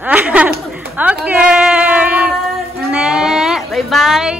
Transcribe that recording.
Okay. Ne, bye-bye.